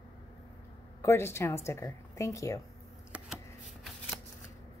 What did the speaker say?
Gorgeous channel sticker. Thank you.